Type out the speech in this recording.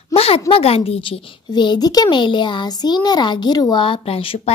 ಮಹಾತ್ಮ ಗಾಂಧೀಜಿ. ವೇದಿಕೆ ಮೇಲೆ ಆಸೀನರಾಗಿರುವ ಪ್ರಾಂಶುಪಾಲ.